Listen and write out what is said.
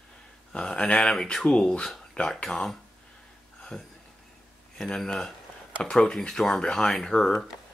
anatomytools.com, and then approaching storm behind her.